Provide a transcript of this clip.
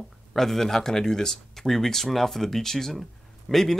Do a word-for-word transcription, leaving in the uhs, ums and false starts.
Rather than how can I do this three weeks from now for the beach season? Maybe.